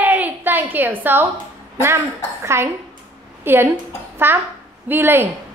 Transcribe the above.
Thank you. So, Nam, Khánh, Yến, Pháp, Vi Linh.